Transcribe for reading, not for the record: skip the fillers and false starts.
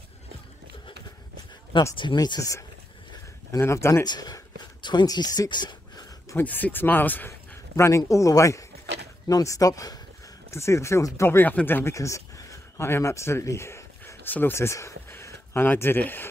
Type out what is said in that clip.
Last 10 meters, and then I've done it. 26.6 miles running all the way, non-stop. I can see the film's bobbing up and down because I am absolutely slaughtered, and I did it.